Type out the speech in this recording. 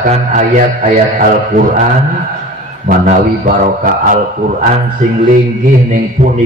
Ayat-ayat Al-Quran, manawi barokah Al-Quran sing linggih ning.